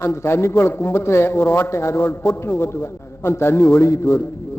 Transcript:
அந்த தண்ணிக்குள்ள கும்பத்தில் ஒரு ஓட்டை அது ஒரு பொட்டுன்னு கொத்துவேன், அந்த தண்ணி ஒழுகிட்டு வரும்.